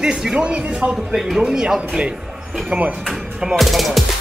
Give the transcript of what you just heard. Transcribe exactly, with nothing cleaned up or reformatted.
This, you don't need this how to play. You don't need how to play. Come on, come on, come on.